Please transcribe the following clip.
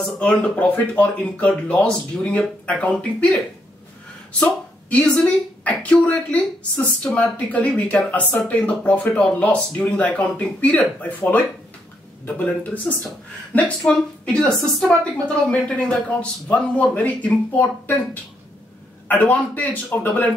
Earned profit or incurred loss during an accounting period. So easily, accurately, systematically, we can ascertain the profit or loss during the accounting period by following double entry system. Next one, it is a systematic method of maintaining the accounts. One more very important advantage of double entry.